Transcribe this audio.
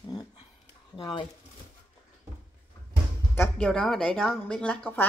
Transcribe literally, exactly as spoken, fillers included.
Đó. Rồi cất vô đó để đó, không biết lát có phá.